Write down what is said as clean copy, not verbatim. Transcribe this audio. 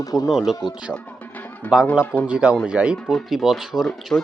গুরুত্বপূর্ণ লোক উৎসব। বাংলা পঞ্জিকা অনুযায়ী প্রতি বছর।